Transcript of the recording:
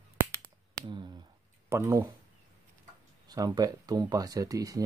Penuh sampai tumpah, jadi isinya.